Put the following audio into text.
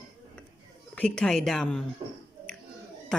พริกไทยดำ